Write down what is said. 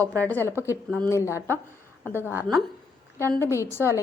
പ്രോപ്പറായിട്ട് ചിലപ്പോൾ കിട്ടണം എന്നില്ല കേട്ടോ. അത് കാരണം 2 ബീഡ്സോ അല്ലെങ്കിൽ.